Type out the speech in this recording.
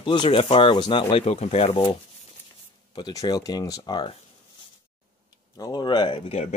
Blizzard FR was not LiPo compatible, but the Trailkings are. Alright, we got a